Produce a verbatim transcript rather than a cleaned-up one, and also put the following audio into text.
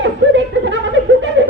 অশ্রু দেখতেছেন, আমাদের বুকের।